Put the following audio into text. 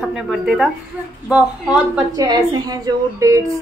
अपने बर्थडे था। बहुत बच्चे ऐसे हैं जो डेट्स।